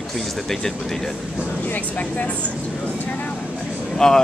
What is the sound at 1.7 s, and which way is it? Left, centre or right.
Speech, left.